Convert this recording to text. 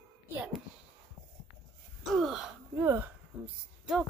Yeah. Ugh, I'm stuck.